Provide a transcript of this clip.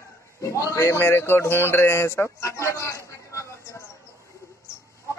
ये मेरे को ढूंढ रहे हैं सब।